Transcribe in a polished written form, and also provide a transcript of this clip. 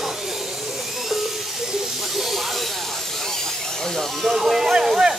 哎呀，唔該。